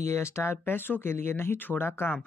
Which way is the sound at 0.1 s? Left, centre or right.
Left.